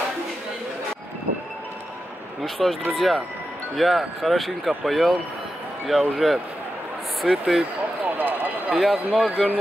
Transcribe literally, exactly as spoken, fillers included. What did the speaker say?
Ну что ж, друзья, я хорошенько поел, я уже сытый. И я вновь вернулся.